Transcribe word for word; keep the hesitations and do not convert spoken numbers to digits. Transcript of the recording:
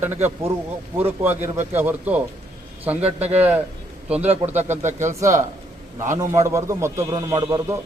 ಸಂಘಟನೆಗೆ ಪೂರ್ವ ಪೂರಕವಾಗಿರಬೇಕೇ ಹೊರತು ಸಂಘಟನೆಗೆ ತೊಂದರೆ ಕೊಡ್ತಕ್ಕಂಥ ಕೆಲಸ ನಾನು ಮಾಡಬಾರ್ದು, ಮತ್ತೊಬ್ಬರನ್ನು ಮಾಡಬಾರ್ದು.